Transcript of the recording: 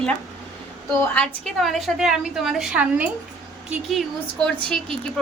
তো আজকে তোমাদের সাথে আমি তোমাদের সামনে কি কি ইউজ করছি, কি কি।